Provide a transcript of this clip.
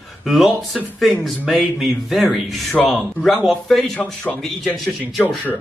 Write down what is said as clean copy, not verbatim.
Lots of things made me very 爽。让我非常爽的一件事情就是。